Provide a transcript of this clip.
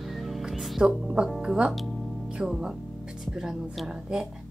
靴とバッグは今日はプチプラのザラで。